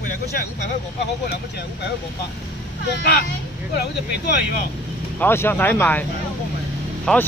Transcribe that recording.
过来，阁啥500块500块过来，要食500块500，500，过来，我就白带鱼无？好想来买，好。